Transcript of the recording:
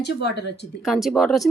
మంచి బార్డర్ వచ్చింది. కంచి బార్డర్ వచ్చింది.